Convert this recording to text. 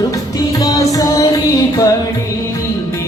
తృప్తిగా సరిపడి.